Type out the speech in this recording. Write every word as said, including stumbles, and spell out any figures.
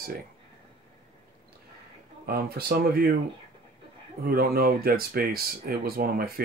See. Um, for some of you who don't know Dead Space, it was one of my favorite.